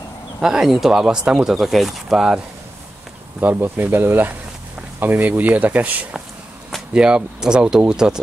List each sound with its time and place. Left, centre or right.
0.4 s speech: centre
3.3 s speech: right; by 8.2 s centre